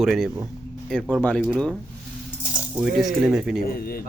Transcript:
করে নেব। এরপর বালিগুলো ওয়েট স্কেলে মেপে নিব।